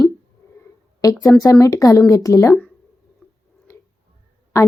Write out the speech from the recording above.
1 चमचा मीठ घालून घेतलेलं. आणि